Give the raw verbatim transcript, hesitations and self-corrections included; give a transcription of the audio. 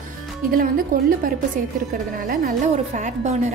இதில் வந்து கொள்ளு பருப்பு சேர்த்துருக்கிறதுனால நல்ல ஒரு ஃபேட் பர்னர்.